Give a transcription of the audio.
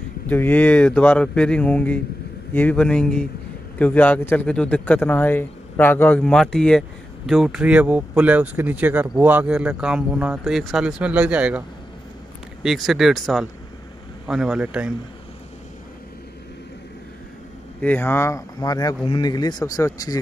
जो ये दोबारा रिपेयरिंग होंगी, ये भी बनेंगी, क्योंकि आगे चल के जो दिक्कत ना आए। आगे माटी है जो उठ रही है, वो पुल है उसके नीचे कर वो आगे वाला काम होना, तो एक साल इसमें लग जाएगा, 1 से 1.5 साल आने वाले टाइम में। ये यहाँ हमारे यहाँ घूमने के लिए सबसे अच्छी जगह।